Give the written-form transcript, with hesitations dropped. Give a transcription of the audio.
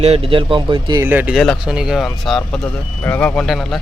ಇಲ್ಲೇ diesel pump ಐತಿ, ಇಲ್ಲೇ ಡೀಸೆಲ್ ಹಾಕ್ಸೋನಿಗ 1000 ರೂಪಾಯ್ದದು. ಬೆಳಗಾವ್ ಕೊಂಟೇನಲ್ಲ.